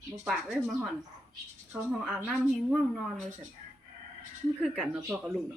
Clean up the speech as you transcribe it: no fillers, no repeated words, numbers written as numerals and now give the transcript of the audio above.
บ่ปากเลยมาห่อน เขาห้องอาบน้ำให้ง่วงนอนเลยสัน มันคือกันเนาะพ่อกับลูกเนาะ